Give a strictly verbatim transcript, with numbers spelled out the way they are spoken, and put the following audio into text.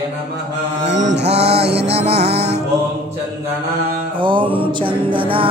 नमः। गन्धाय नमः। ॐ चन्दन। ॐ चन्दना।